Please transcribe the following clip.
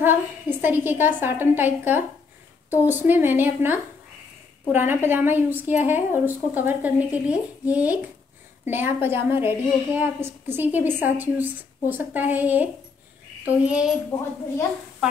था इस तरीके का साटन टाइप का, तो उसमें मैंने अपना पुराना पजामा यूज़ किया है और उसको कवर करने के लिए ये एक नया पजामा रेडी हो गया है। आप इसको किसी के भी साथ यूज़ हो सकता है ये। तो ये एक बहुत बढ़िया।